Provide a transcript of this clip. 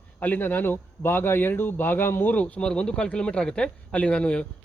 ಅಲ್ಲಿಂದ ನಾನು ಭಾಗ 2, ಭಾಗ 3 ಸುಮಾರು 1.25 ಕಿಲೋಮೀಟರ್ ಆಗುತ್ತೆ. ಅಲ್ಲಿ ನಾನು.